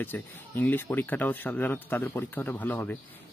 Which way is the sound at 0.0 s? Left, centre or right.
Left.